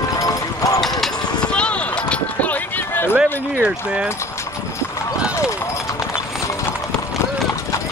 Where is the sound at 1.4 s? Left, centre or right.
Centre.